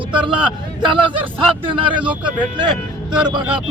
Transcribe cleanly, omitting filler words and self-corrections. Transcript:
उतरला, त्याला जर साथ देणारे लोक भेटले तर बघा.